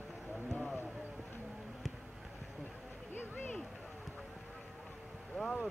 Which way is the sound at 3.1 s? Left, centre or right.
Left.